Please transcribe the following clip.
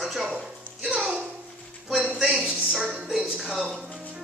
Trouble. You know, when certain things come,